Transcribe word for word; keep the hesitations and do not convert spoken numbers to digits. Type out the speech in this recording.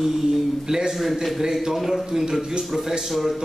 Pleasure and a great honor to introduce Professor.